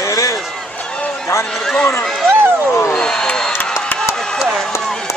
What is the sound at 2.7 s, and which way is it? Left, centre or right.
Cat, left.